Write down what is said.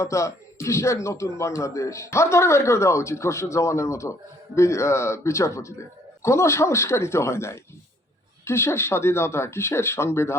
কিসের নতুন বাংলাদেশ? হাত ধরে বের করে দেওয়া উচিত খসরুজ্জামানের মতো বিচারপতিদের। কোনো সংস্কারিত হয় নাই। কিসের স্বাধীনতা, কিসের সংবিধান?